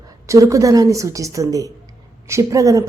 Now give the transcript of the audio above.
చురుకుదనాన్ని సూచిస్తుంది. క్షిప్రగణపతి.